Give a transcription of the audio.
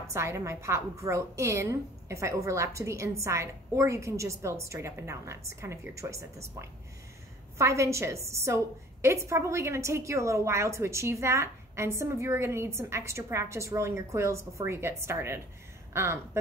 Outside, and my pot would grow in if I overlap to the inside, or you can just build straight up and down. That's kind of your choice at this point. 5 inches. So it's probably going to take you a little while to achieve that, and some of you are going to need some extra practice rolling your coils before you get started. But